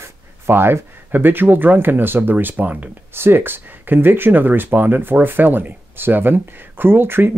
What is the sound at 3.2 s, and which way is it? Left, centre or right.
Speech, right.